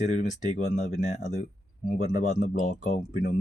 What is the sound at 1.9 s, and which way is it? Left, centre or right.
Speech, left.